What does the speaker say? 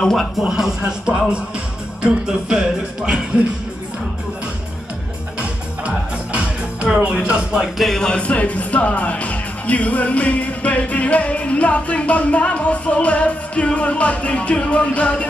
Waffle House hash browns. Cook the FedEx party. Early, just like daylight savings time. You and me, baby, ain't nothing but mammals, so let's do it like they do on the